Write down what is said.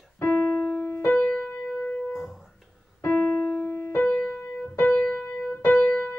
On.